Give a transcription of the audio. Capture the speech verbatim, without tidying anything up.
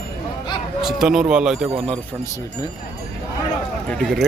చిత్తనూరు వాళ్ళు అయితే కొన్నారు ఫ్రెండ్స్ వీటిని. వీటికి రేట్.